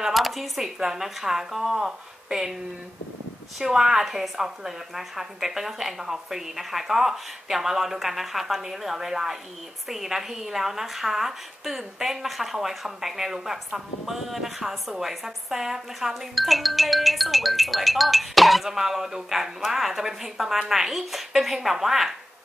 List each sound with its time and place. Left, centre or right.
0.0 s speech: centre
0.7 s a woman's voice: centre
3.5 s a woman's voice: centre